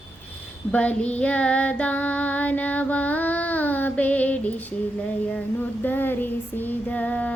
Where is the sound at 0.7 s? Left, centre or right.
Left.